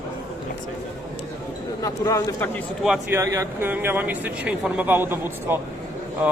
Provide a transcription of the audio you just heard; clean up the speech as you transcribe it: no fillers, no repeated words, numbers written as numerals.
Naturalny w takiej sytuacji, jak miała miejsce dzisiaj, informowało dowództwo.